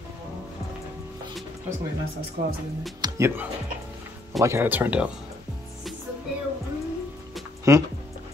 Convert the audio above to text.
That's gonna be a nice size closet, isn't it? Yep. I like how it turned out. Hmm?